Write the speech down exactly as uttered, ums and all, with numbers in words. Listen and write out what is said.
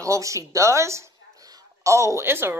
Hope she does. Oh, it's a